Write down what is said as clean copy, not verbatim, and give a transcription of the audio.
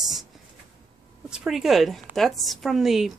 Looks pretty good. That's from the